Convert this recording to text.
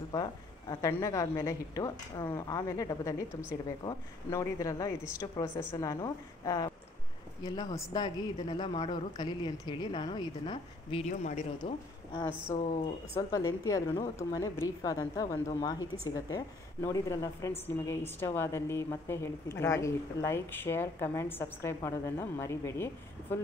ಸ್ವಲ್ಪ ತಣ್ಣಗಾದ ಮೇಲೆ ಹಿಟ್ಟು ಆಮೇಲೆ ಡಬ್ಬದಲ್ಲಿ ತುಂಬಿಸಿಡಬೇಕು. ನೋಡಿದ್ರಲ್ಲ, ಇದಿಷ್ಟು ಪ್ರೋಸೆಸ್ಸು ನಾನು ಎಲ್ಲ ಹೊಸದಾಗಿ ಇದನ್ನೆಲ್ಲ ಮಾಡೋರು ಕಲೀಲಿ ಅಂತ ಹೇಳಿ ನಾನು ಇದನ್ನು ವಿಡಿಯೋ ಮಾಡಿರೋದು. ಸೊ ಸ್ವಲ್ಪ ಲೆಂತಿ ಆದ್ರೂ ತುಂಬಾ ಬ್ರೀಫ್ ಆದಂಥ ಒಂದು ಮಾಹಿತಿ ಸಿಗುತ್ತೆ. ನೋಡಿದ್ರಲ್ಲ ಫ್ರೆಂಡ್ಸ್, ನಿಮಗೆ ಇಷ್ಟವಾದಲ್ಲಿ ಮತ್ತೆ ಹೇಳ್ತಿದ್ದೀನಿ, ರಾಗಿ ಹಿಟ್ಟು. Like, share, comment, subscribe ಮಾಡೋದನ್ನು ಮರಿಬೇಡಿ. ಫುಲ್.